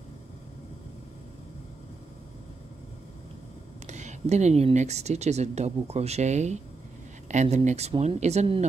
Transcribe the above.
Then in your next stitch is a double crochet, and the next one is another.